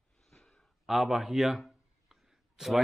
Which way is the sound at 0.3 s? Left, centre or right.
Centre.